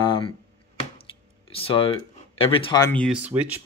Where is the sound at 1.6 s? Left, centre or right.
Left.